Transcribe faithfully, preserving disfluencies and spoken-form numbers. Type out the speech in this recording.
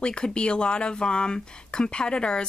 Could be a lot of um, competitors.